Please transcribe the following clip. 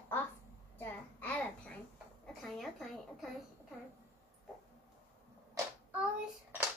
Off the aeroplane. Okay. Always.